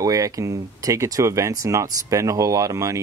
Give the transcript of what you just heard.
That way I can take it to events and not spend a whole lot of money.